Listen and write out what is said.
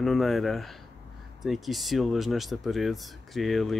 Noneira tem aqui silvas nesta parede, criei ali